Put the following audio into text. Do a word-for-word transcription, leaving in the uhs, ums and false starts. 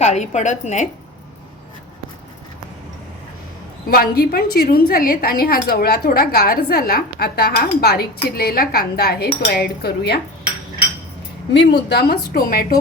काळी पडत नाहीत. वांगी पण चिरून झाली आहेत आणि हा जवळा थोडा गार झाला. आता हा बारीक चिरलेला कांदा आहे तो ॲड करूया. मी मुद्दामच टोमॅटो.